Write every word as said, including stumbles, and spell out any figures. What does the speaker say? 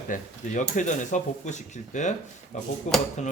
때 이제 역회전해서 복구시킬 때 복구 버튼을.